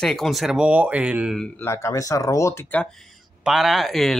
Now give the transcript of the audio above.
Se conservó la cabeza robótica para el